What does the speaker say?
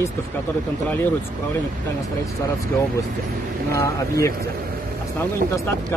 Которые контролируются управлением капитального строительства Саратовской области на объекте. Основной недостаток,